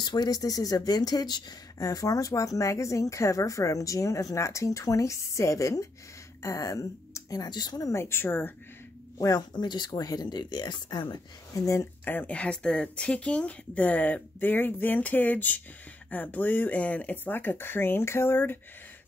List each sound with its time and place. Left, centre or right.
0.0 s speech: left
7.4 s speech: left
7.8 s speech: left
9.2 s speech: left
10.4 s speech: left
11.5 s speech: left
12.0 s speech: left